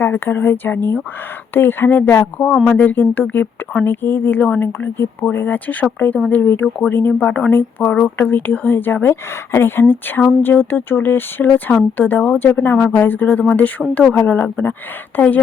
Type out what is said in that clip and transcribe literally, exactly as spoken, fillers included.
কার কার হয় জানিও। তো এখানে দেখো আমাদের কিন্তু গিফট অনেকেই দিল, অনেকগুলো গিফট পড়ে গেছে, সবটাই তোমাদের ভিডিও করিনি, বাট অনেক বড় একটা ভিডিও হয়ে যাবে। আর এখানে সাউন্ড যেহেতু চলে এসেছিলো, সাউন্ড তো দেওয়াও যাবে না, আমার ভয়েসগুলো তোমাদের শুনতেও ভালো লাগবে না, তাই জন্য।